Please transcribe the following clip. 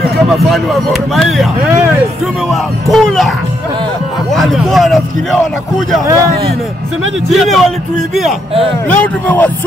Kama fani wa Gor Mahia tumewakula, walikuwa wanafikiria wanakuja wengine, ile walituibia, leo.